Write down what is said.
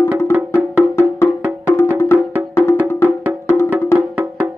(no speech)